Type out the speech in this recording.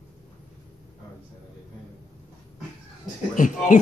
Oh, you said I get painted.